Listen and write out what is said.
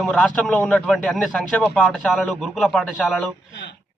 రాష్ట్రంలో ఉన్నటువంటి అన్ని సంక్షేమ పాఠశాలలు, గురుకుల పాఠశాలలు.